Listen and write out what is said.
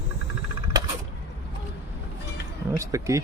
Ось такий.